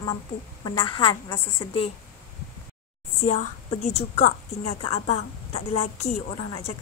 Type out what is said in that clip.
Mampu menahan rasa sedih. Siah pergi juga tinggalkan abang. Tak ada lagi orang nak jaga.